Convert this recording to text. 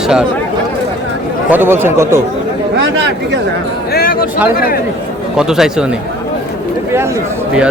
60। কত বলছেন? কত? কত চাইছে উনি?